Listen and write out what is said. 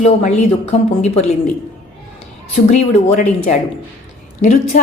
మళ్లీ దుఃఖం పొంగిపొర్లింది. సుగ్రీవుడు ఊరడించాడు.